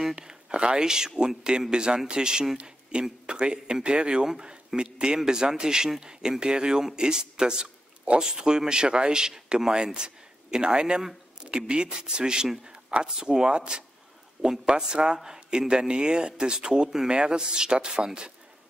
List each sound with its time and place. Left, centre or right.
0.0 s speech: centre